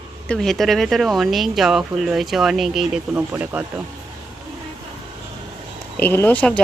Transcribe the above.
তো ভেতরে ভেতরে অনেক জবা ফুল রয়েছে, অনেক। এই দেখুন ওপরে কত, এগুলো সব।